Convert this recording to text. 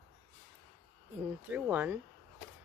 In through one.